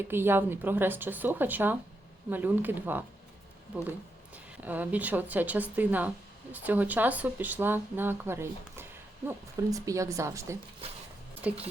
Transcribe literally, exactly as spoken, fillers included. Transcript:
Такий явний прогрес часу, хоча малюнки два були. Більша оця частина з цього часу пішла на акварель. Ну, в принципі, як завжди. Такі.